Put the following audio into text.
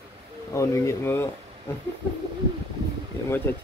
អូនវាងាកមើលងាកមើលចេះ។